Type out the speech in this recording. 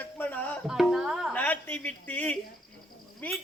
லக்ஷ்மணா, அண்ணா. நாட்டை விட்டு.